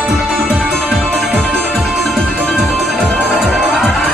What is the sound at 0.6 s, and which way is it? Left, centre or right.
Music, centre.